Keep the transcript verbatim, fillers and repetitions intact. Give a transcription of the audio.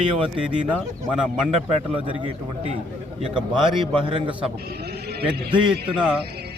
ఇరవైవ తేదీన మన మండపేటలో జరిగేటువంటి ఈ యొక్క భారీ బహిరంగ సభకు పెద్ద ఎత్తున.